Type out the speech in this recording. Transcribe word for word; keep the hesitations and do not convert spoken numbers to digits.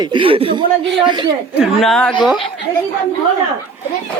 বলে দিলে হচ্ছে। না গো। দেখি তো আমি ধরলাম।